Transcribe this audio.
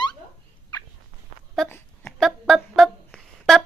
Bap, bap, bap, bap, bap.